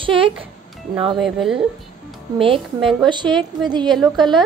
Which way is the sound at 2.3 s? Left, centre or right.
Right.